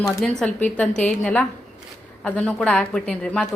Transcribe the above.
ಮೊದಲಿನ ಸ್ವಲ್ಪ ಇತ್ತಂತ ಹೇಳಿದ್ನಲ್ಲ, ಅದನ್ನು ಕೂಡ ಹಾಕ್ಬಿಟ್ಟೀನಿ ರೀ. ಮತ್ತು.